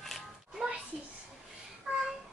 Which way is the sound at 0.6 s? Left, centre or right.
Centre.